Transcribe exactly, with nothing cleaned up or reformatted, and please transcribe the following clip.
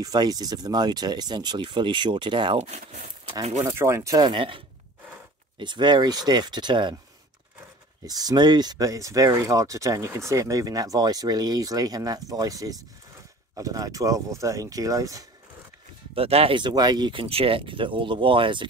Phases of the motor essentially fully shorted out, and when I try and turn it, it's very stiff to turn. It's smooth, but it's very hard to turn. You can see it moving that vise really easily, and that vise is, I don't know, twelve or thirteen kilos. But that is a way you can check that all the wires are